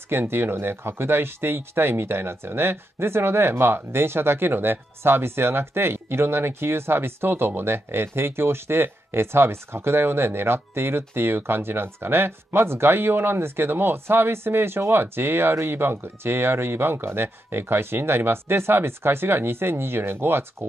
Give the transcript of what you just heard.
圏っていうのをね、拡大していきたいみたいなんですよね。ですので、まあ、電車だけのね、サービスではなくて、いろんなね、金融サービス等々もね、提供して、サービス拡大をね、狙っているっていう感じなんですかね。まず概要なんですけども、サービス名称は JRE バンク。JRE バンクはね、開始になります。で、サービス開始が2020年5月